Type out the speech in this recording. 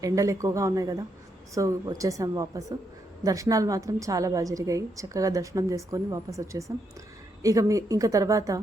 ఎండలు ఎక్కువగా ఉన్నాయి కదా, సో వచ్చేసాం వాపసు. దర్శనాలు మాత్రం చాలా బాగా జరిగాయి. చక్కగా దర్శనం చేసుకొని వాపసు వచ్చేసాం. ఇక ఇంకా తర్వాత.